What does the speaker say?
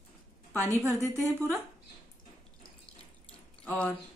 पानी भर देते हैं पूरा और।